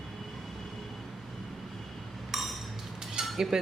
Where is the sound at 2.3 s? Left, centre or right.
Centre.